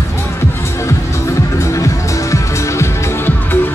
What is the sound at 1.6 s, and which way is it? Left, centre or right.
Music, left.